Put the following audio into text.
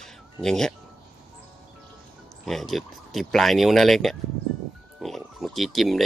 อย่างเงี้ย เนี่ยอยู่ที่ปลายนิ้วนะเล็กเนี่ย เมื่อกี้จิ้มได้